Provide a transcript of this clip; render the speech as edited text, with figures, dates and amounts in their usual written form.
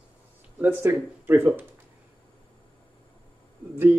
Let's take a brief look. The